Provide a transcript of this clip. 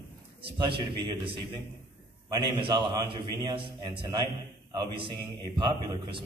It's a pleasure to be here this evening. My name is Alejandro Viñas, and tonight I'll be singing a popular Christmas